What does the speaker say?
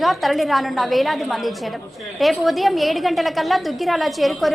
తరలిరానున్న వేలాది మంది జనం. రేపు ఉదయం 7 గంటల కల్లా దుగ్గిరాల చేరుకొని.